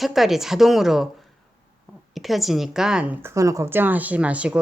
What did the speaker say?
색깔이 자동으로 입혀지니까 그거는 걱정하지 마시고.